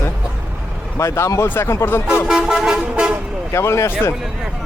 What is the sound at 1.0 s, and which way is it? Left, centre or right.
Speech, left.